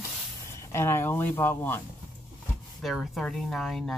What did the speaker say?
And I only bought one. They were $39.99.